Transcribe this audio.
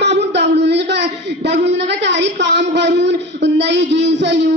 आपण दगडून का चारी काम करून नई जीन्स.